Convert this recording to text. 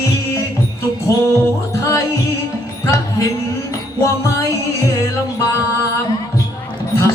สุโขทัยพระเห็นว่าไม่ ลำบาก